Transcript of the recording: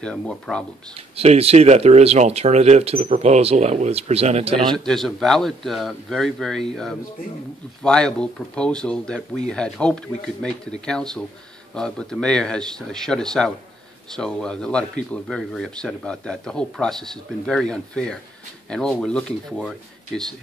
more problems. So you see that there is an alternative to the proposal that was presented tonight? There's a valid, very, very viable proposal that we had hoped we could make to the council, but the mayor has shut us out. So a lot of people are very, very upset about that. The whole process has been very unfair, and all we're looking for is